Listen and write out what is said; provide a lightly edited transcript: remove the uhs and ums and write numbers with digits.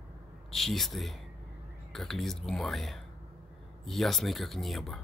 Чистый, как лист бумаги, ясный, как небо.